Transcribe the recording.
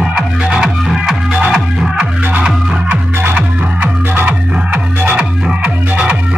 (no speech)